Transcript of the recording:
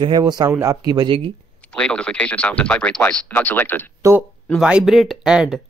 जो है वो साउंड आपकी बजेगी। Play notification sound and vibrate twice. Not selected. तो वाइब्रेट एंड।